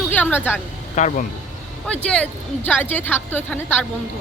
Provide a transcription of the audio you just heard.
আমরা জানি। কার বন্ধু? ওই যে থাকতো এখানে তার বন্ধু।